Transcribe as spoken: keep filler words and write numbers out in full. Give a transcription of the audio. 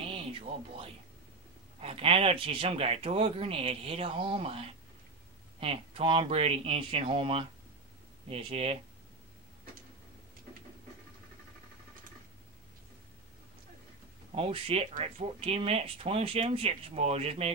Oh boy. I cannot see some guy throw a grenade, hit a homer. Huh, Tom Brady, instant homer. Yes, yeah. Oh shit, we're at fourteen minutes, twenty-seven seconds, boys. Just make